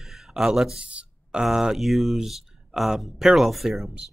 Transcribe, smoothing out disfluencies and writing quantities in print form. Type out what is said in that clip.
Let's use parallel theorems.